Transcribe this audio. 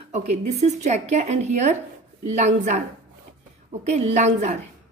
Okay, this is trachea and here lungs are. Okay, lungs are.